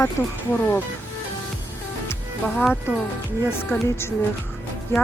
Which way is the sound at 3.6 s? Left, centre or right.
Left.